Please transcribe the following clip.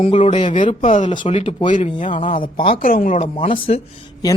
உங்களுடைய வெறுப்பை அதில் சொல்லிட்டு போயிடுவீங்க. ஆனால் அதை பார்க்குறவங்களோட மனசு.